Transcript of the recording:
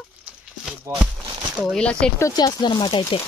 So ఇలా set వచ్చేస్తుంది అనమాట అయితే.